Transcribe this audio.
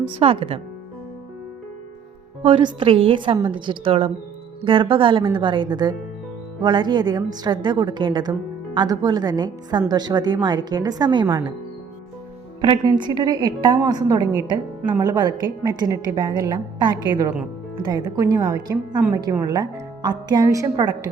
സ്വാഗതം. ഒരു സ്ത്രീയെ സംബന്ധിച്ചിടത്തോളം ഗർഭകാലം എന്ന് പറയുന്നത് വളരെയധികം ശ്രദ്ധ കൊടുക്കേണ്ടതും അതുപോലെ തന്നെ സന്തോഷവതിയുമായിരിക്കേണ്ട സമയമാണ്. പ്രഗ്നൻസിയുടെ ഒരു 8-ാം മാസം തുടങ്ങിയിട്ട് നമ്മൾ പതുക്കെ മെറ്റേണിറ്റി ബാഗെല്ലാം പാക്ക് ചെയ്ത് തുടങ്ങും. അതായത് കുഞ്ഞുവാവയ്ക്കും അമ്മയ്ക്കുമുള്ള അത്യാവശ്യം പ്രൊഡക്റ്റുകൾ.